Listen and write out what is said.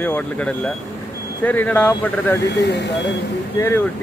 Hotel கடை இல்லை. சரி என்னடா பண்ணுறது அப்படின்ட்டு கடை இருந்துச்சு. சரி ஒரு